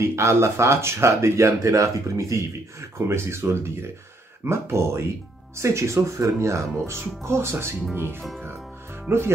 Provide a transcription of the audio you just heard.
Alla faccia degli antenati primitivi, come si suol dire. Ma poi, se ci soffermiamo su cosa significa, notiamo